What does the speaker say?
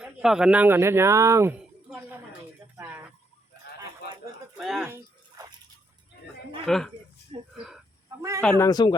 พากันนั่งกันเฮ็ดหยัง ฮะ พานั่งซุ่มกัน